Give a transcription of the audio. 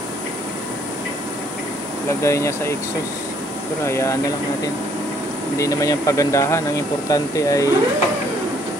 Lagay niya sa exhaust. Pero hayaan na lang natin. Hindi naman yan pagandahan. Ang importante ay